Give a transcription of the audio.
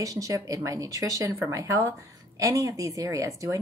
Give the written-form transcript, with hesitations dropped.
Relationship, in my nutrition, for my health, any of these areas? Do I